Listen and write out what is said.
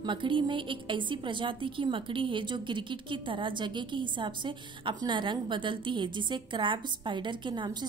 मकड़ी में एक ऐसी प्रजाति की मकड़ी है जो गिरगिट की तरह जगह के हिसाब से अपना रंग बदलती है, जिसे क्रैब स्पाइडर के नाम से।